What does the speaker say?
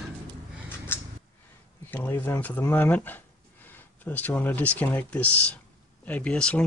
You can leave them for the moment. First you want to disconnect this ABS link.